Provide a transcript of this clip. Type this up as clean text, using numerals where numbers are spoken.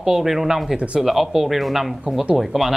Oppo Reno 5 thì thực sự là Oppo Reno 5 không có tuổi các bạn ạ.